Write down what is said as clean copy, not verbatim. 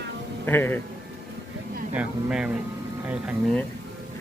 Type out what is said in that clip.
เออ เนี่ยคุณแม่ให้ทางนี้